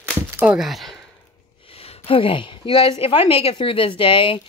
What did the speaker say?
Oh, God. Okay, you guys, if I make it through this day,